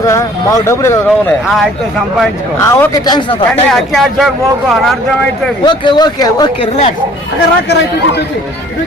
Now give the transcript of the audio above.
మాకు డబ్బులు కదా కావాలి. అయితే సంపాదించుకో. ఓకే, thanks తాత. కానీ అత్యాశకు పోకు, అనర్థం అవుతుంది. Okay, relax. అక్కడ రా, ఇటు, ఇటు, ఇటు, ఇటు.